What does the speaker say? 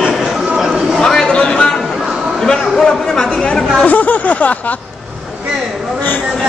Oke teman-teman, gimana? Kok lampunya mati nggak enak? Oke, rolling.